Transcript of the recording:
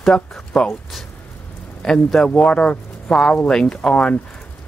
Duck boat and the water fouling on.